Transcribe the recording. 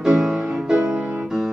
(no speech)